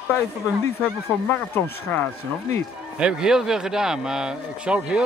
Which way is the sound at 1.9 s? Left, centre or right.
Left.